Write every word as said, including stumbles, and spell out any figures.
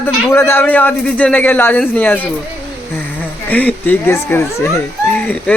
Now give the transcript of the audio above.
পুরো দাম নিয়ে আমার দিদির জন্য গিয়ে লজেন্স নিয়ে আসবো। ঠিক গেস করেছে।